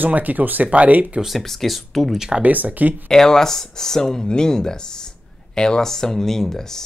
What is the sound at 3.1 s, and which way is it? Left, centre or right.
Speech, centre.